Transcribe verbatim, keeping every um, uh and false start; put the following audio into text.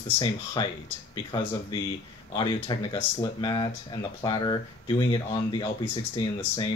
The same height because of the Audio-Technica slip mat and the platter. Doing it on the L P sixteen in the same